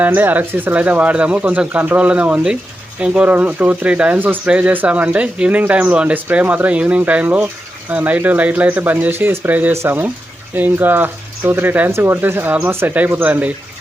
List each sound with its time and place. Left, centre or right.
0.0 s speech: right
11.9 s speech: right